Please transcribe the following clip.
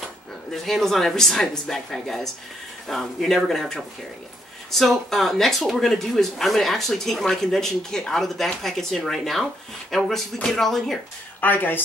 There's handles on every side of this backpack, guys. You're never going to have trouble carrying it. So next what we're going to do is I'm going to actually take my convention kit out of the backpack it's in right now, and we're going to see if we can get it all in here. Alright guys.